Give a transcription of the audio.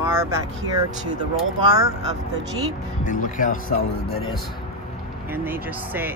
Bar back here to the roll bar of the Jeep. And look how solid that is. And they just say